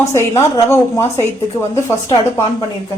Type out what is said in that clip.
செய்யலாம். ரவை உப்புமா செய்யறதுக்கு வந்து ஃபர்ஸ்ட் அடுப்பு ஆன் பண்ணியிருக்கேன்.